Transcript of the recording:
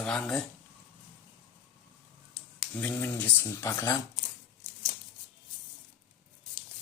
வாங்க win win guessing பார்க்கலாம்.